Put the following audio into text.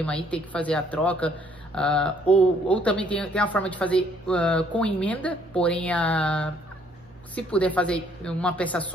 Aí ter que fazer a troca, ou também tem a forma de fazer com emenda, porém se puder fazer uma peça só.